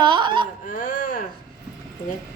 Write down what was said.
เห็นไหม